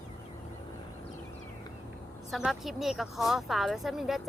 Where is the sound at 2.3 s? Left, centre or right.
Centre.